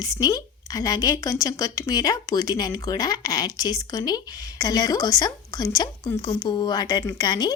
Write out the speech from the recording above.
అలాగే కొంచెం కొత్తిమీర, పుదీనాని కూడా యాడ్ చేసుకొని కలర్ కోసం కొంచెం కుంకుమ పువ్వు వాటర్ని కానీ.